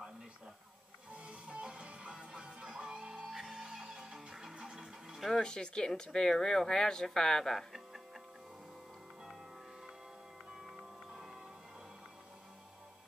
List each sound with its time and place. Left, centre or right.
1.1 s music: right
5.4 s speech: centre
10.5 s music: centre